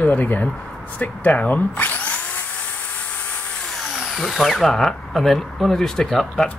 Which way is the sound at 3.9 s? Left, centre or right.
Centre.